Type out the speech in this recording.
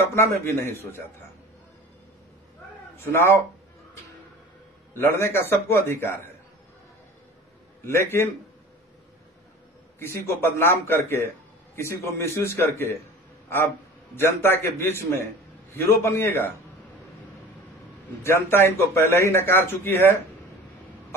सपना में भी नहीं सोचा था। चुनाव लड़ने का सबको अधिकार है, लेकिन किसी को बदनाम करके, किसी को मिसयूज करके आप जनता के बीच में हीरो बनिएगा। जनता इनको पहले ही नकार चुकी है।